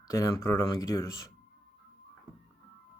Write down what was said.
Denen programa giriyoruz.